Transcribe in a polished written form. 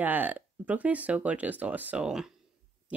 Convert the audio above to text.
Yeah, Brooklyn is so gorgeous though, so.